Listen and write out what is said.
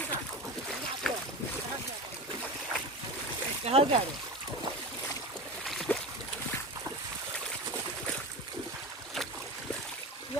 कहाँ जा रहे?